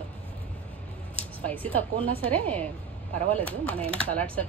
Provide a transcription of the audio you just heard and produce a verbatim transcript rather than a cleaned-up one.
Spicy తక్కువ ఉన్నా సరే పర్వాలేదు, మన ఏమైనా సలాడ్స్.